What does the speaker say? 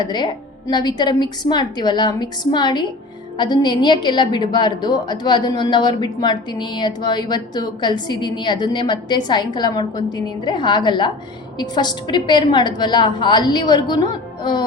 ಆದರೆ ನಾವು ಈ ಥರ ಮಿಕ್ಸ್ ಮಾಡ್ತೀವಲ್ಲ, ಮಿಕ್ಸ್ ಮಾಡಿ ಅದನ್ನ ನೆನೆಯೋಕ್ಕೆಲ್ಲ ಬಿಡಬಾರ್ದು. ಅಥವಾ ಅದನ್ನು 1 ಅವರ್ ಬಿಟ್ಟು ಮಾಡ್ತೀನಿ, ಅಥವಾ ಇವತ್ತು ಕಲಸಿದ್ದೀನಿ ಅದನ್ನೇ ಮತ್ತೆ ಸಾಯಂಕಾಲ ಮಾಡ್ಕೊತೀನಿ ಅಂದರೆ ಆಗಲ್ಲ. ಈಗ ಫಸ್ಟ್ ಪ್ರಿಪೇರ್ ಮಾಡಿದ್ವಲ್ಲ, ಅಲ್ಲಿವರೆಗೂ.